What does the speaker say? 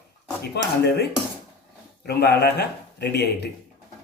இப்போ அந்த இது ரொம்ப அழகாக ரெடி ஆகிட்டு.